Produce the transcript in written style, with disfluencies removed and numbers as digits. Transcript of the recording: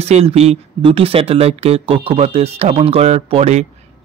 PSLV দুটি স্যাটেলাইটকে কক্ষপথে স্থাপন করার পরে।